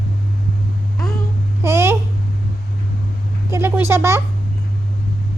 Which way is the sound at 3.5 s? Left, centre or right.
Centre.